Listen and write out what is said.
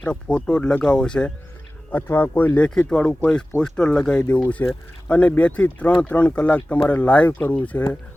Photo જ લગાવવો છે અથવા કોઈ લેખિતવાળું કોઈ પોસ્ટર લગાવી દેવું છે અને 2થી 3 કલાક તમારે લાઈવ કરવું છે.